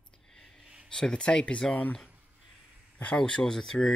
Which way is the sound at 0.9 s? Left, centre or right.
Centre.